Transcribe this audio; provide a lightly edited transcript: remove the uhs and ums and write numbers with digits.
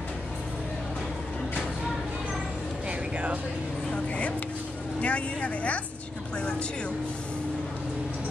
There we go. Okay. Now you have an S that you can play with too.